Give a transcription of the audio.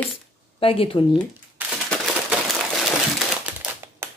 Spaghettoni.